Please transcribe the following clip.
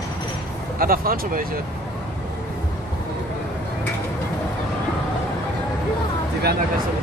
Ah, da fahren schon welche. Die werden da gleich so.